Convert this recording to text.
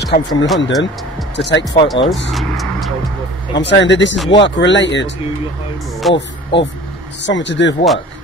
Come from London to take photos. I'm saying that this is work related of something to do with work.